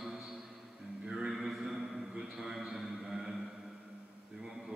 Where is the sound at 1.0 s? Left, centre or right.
Centre.